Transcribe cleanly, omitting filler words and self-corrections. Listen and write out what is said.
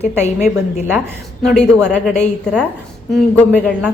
ಟೈಮೇ ಬಂದಿಲ್ಲ. ನೋಡಿ, ಇದು ಹೊರಗಡೆ ಈ ಥರ ಗೊಂಬೆಗಳನ್ನ.